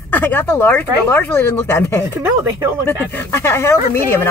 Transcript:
I got the large, but the large really didn't look that big. No, they don't look that big. I held the medium and